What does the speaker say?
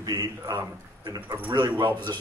Be in a really well-positioned.